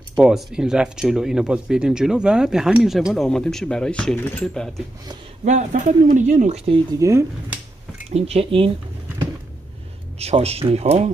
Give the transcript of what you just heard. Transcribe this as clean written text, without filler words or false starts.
باز این رفت جلو، اینو باز بدیم جلو و به همین روال آماده می‌شه برای شلیک بعدی. و فقط میمونه یه نکته دیگه، اینکه این چاشنی ها.